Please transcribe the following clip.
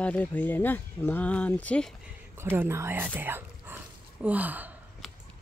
보려면 요만치 걸어 나와야 돼요. 와.